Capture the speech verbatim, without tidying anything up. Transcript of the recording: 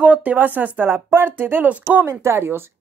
Luego te vas hasta la parte de los comentarios.